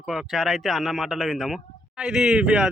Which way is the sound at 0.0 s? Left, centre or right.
Centre.